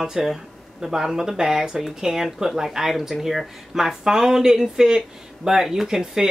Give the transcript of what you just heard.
To the bottom of the bag, so you can put like items in here. My phone didn't fit, but you can fit.